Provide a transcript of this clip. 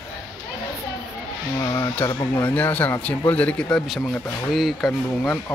Cara penggunanya sangat simpel, jadi kita bisa mengetahui kandungan.